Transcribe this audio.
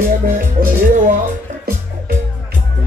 Hear me? Wanna hear what?